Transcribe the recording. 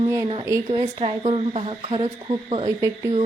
तुम्ही आहे ना एक वेळेस ट्राय करून पहा, खरंच खूप इफेक्टिव्ह.